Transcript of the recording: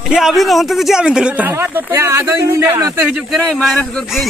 ᱭᱟ, ᱟᱹᱵᱤᱱ ᱫᱚ ᱚᱱᱛᱮ ᱫᱚ ᱪᱮᱫ ᱵᱤᱱ ᱫᱟᱹᱲᱮᱫ ᱛᱟᱦᱮᱸᱫ? ᱭᱟ, ᱟᱫᱚ ᱤᱧ ᱞᱟᱹᱭ ᱱᱚᱛᱮ ᱦᱤᱡᱩᱜ ᱠᱟᱱᱟᱭ, ᱢᱟᱭᱱᱟᱥ ᱜᱚᱫ ᱠᱟᱹᱧ᱾